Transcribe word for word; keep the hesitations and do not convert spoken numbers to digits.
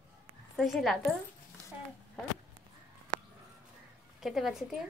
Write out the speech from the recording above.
सुशीला तू? हाँ? कितने बच्चे थे?